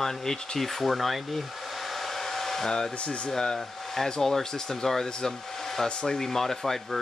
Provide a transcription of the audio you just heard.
HT490. This is, as all our systems are, this is a slightly modified version.